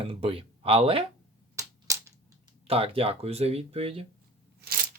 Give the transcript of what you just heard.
Би. Але. Так, дякую за відповіді.